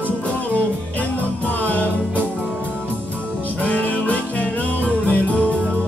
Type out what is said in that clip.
To waddle in the mile. Training we can only lose.